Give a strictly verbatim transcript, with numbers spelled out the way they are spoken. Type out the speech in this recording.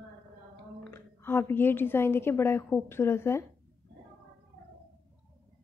आप ये डिज़ाइन देखिए, बड़ा ही खूबसूरत है।